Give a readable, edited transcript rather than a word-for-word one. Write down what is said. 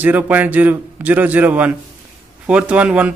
0.0001, fourth one 1.